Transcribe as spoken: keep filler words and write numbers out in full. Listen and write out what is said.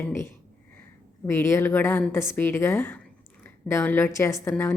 అండి. వీడియోలు కూడా అంత స్పీడ్గా డౌన్లోడ్ చేస్తున్నాం.